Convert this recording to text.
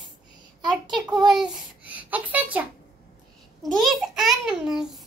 Arctic wolf, etc. These animals